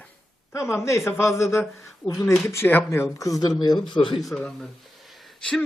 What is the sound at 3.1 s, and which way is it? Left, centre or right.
Speech, left.